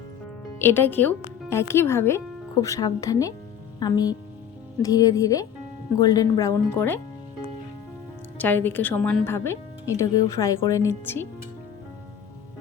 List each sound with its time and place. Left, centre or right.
0.6 s speech: centre
8.4 s speech: centre